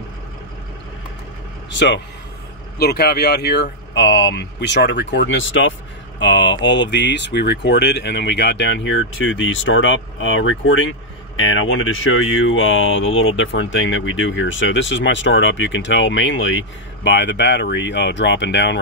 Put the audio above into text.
So, little caveat here. We started recording this stuff. All of these we recorded, and then we got down here to the startup recording, and I wanted to show you the little different thing that we do here. So this is my startup. You can tell mainly by the battery dropping down.